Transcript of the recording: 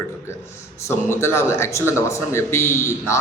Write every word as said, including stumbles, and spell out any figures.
இருக்கு. ஸோ முதலாவது ஆக்சுவலாக அந்த வசனம் எப்படி நான்.